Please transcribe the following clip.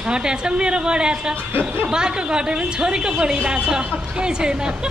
घटेछ, मेरो बढाएछ, बाको घटे पनि छोरीको बढिरहेछ, केही छैन।